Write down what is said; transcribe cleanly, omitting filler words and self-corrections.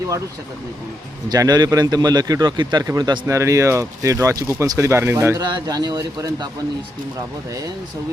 वाढूच शकत नाही कोणी. जानेवारीपर्यंत मग लकी ड्रॉ किती तारखेपर्यंत असणार आणि ते ड्रॉचे कुपन्स कधी बाहेर निघणार? 15 जानेवारीपर्यंत आपण ही स्कीम राबवत आहे. 26.